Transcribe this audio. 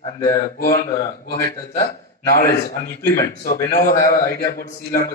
And go ahead with the knowledge and implement. So whenever you have an idea about C language.